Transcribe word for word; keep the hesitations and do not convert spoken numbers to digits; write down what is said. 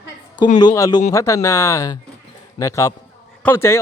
คุ้มลุงอลุงพัฒนา นะครับ เข้าใจ